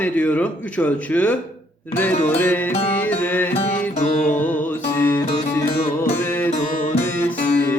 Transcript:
Ediyorum. 3 ölçü. Re, do, re, mi, re, mi, do, si, do, si, do, re, do, re, si.